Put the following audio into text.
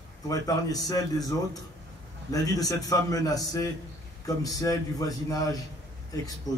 Pour épargner celle des autres, la vie de cette femme menacée comme celle du voisinage exposée.